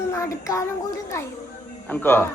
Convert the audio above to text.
നടക്കാനും കൂടി കഴിയും. എനിക്കോ?